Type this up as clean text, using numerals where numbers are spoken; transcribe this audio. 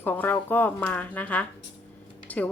ของเราก็มานะคะ ถือ